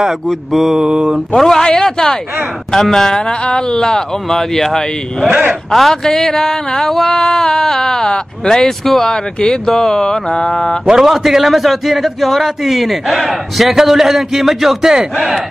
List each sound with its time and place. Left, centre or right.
0.5 s a man's voice: centre
0.7 s mantra: centre
1.3 s a sound: centre
9.1 s speech: left
9.7 s a sound: centre
10.9 s a man's voice: centre